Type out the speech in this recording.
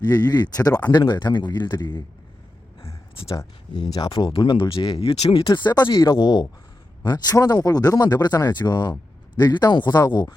이게 일이 제대로 안 되는 거예요. 대한민국 일들이. 진짜 이제 앞으로 놀면 놀지. 이거 지금 이틀 쎄빠지게 일하고 10원 한 장 못 벌고 내 돈만 내버렸잖아요 지금. 내 일당은 고사하고.